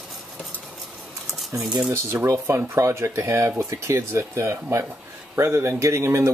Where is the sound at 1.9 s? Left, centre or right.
Right.